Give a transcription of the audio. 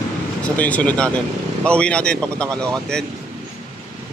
So ito yung sunod natin. Pauwi natin, papuntang Caloocan din.